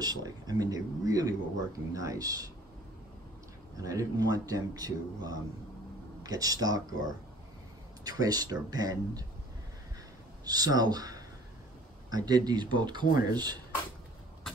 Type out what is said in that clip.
I mean, they really were working nice. And I didn't want them to get stuck or twist or bend. So I did these both corners.